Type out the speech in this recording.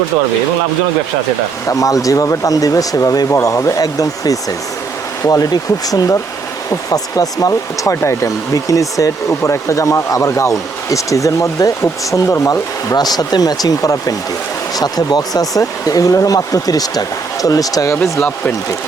করতে পারবে এবং লাভজনক ব্যবসা আছে এটা। তা মাল যেভাবে টান দিবে সেভাবেই বড় হবে, একদম free size, quality খুব সুন্দর, খুব ফার্স্ট ক্লাস মাল। 6টা item, bikini set, উপরে একটা জামা, আবার গাউন, স্টিচের মধ্যে খুব সুন্দর মাল, ব্রাশ সাথে ম্যাচিং করা পেন্টি, সাথে বক্স আছে। এগুলো হলো মাত্র 30 টাকা, 40 টাকা পিস লাভ পেন্টি।